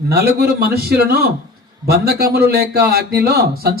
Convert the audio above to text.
నలుగురు మనుష్యులను బంధకములు లేక అగ్నిలో.